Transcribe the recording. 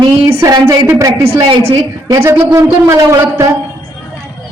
मी सरांच्या इथे प्रॅक्टिसला यायची. याच्यातलं कोण कोण मला ओळखतं?